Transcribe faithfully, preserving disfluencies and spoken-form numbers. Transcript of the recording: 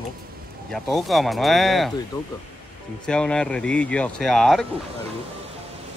Ya toca, Manuel. Ya estoy, toca. Si sea una herrerilla o sea algo. Algo.